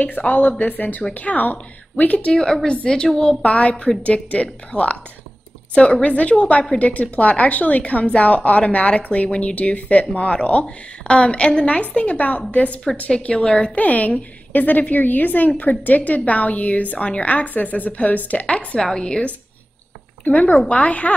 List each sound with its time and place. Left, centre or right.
0.0 s a woman's voice: left
2.3 s a woman's voice: centre
13.3 s speech: centre
13.7 s a woman's voice: left
18.8 s speech: centre
20.2 s a woman's voice: left